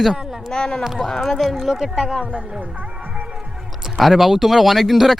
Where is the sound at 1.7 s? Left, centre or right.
Centre.